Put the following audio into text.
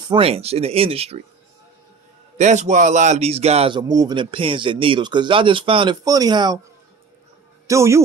Friends in the industry. That's why a lot of these guys are moving in pins and needles. Because I just found it funny how, dude, you